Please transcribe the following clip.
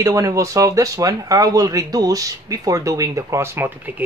The one who will solve this one, I will reduce before doing the cross multiplication.